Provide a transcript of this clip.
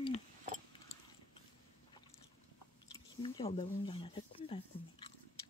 심지어 매운 게 아니라 새콤달콤해.